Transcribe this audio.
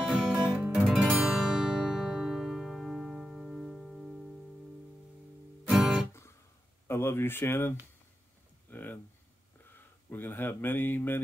I love you, Shannon, and we're going to have many, many